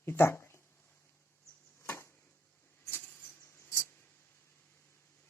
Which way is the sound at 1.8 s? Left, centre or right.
Left.